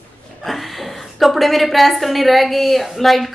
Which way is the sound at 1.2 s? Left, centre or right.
Centre.